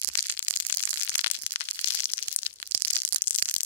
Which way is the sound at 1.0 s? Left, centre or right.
Left.